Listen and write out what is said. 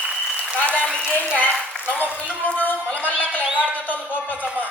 ದಾದಾಂದು ಕೇಂದ್ರ ನಮ್ಮ film ಮಲಮಲ್ಲಕ್ಕಲ award ಜೊತೆ ಕೋಪ ಸಮ.